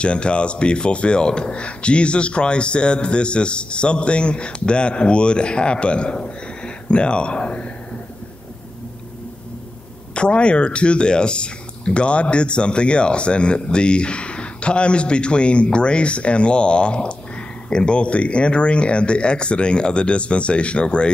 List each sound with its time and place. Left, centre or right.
0.0 s speech: left
10.1 s speech: left